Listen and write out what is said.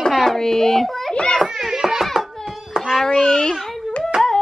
Harry. Harry.